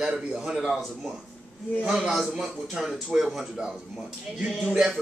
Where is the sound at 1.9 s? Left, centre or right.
Centre.